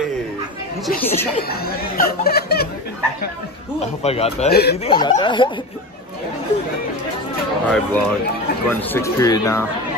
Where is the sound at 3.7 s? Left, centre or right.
Centre.